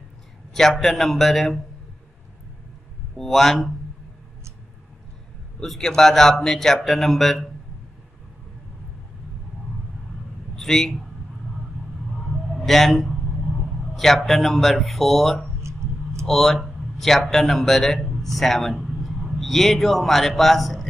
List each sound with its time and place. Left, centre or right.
0.6 s a man's voice: centre
3.2 s a man's voice: centre
5.6 s a man's voice: centre
10.5 s a man's voice: centre
12.6 s a man's voice: centre
15.6 s tick-tock: right
16.3 s a man's voice: centre